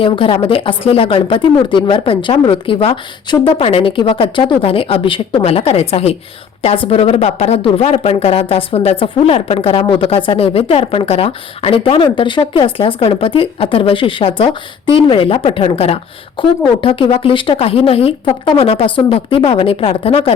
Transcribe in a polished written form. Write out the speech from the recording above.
देवघरामध्ये असलेल्या गणपती मूर्तींवर पंचामृत किंवा शुद्ध पाण्याने किंवा कच्च्या दुधाने अभिषेक तुम्हाला करायचा आहे. त्याचबरोबर बाप्पांना दुर्वा अर्पण करा, जास्वंदाचं फूल अर्पण करा, मोदकाचा नैवेद्य अर्पण करा आणि त्यानंतर शक्य असल्यास गणपती अथर्व शिष्याचं 3 वेळेला पठण करा. खूप मोठं किंवा क्लिष्ट काही नाही, फक्त मनापासून भक्तिभावाने प्रार्थना करा.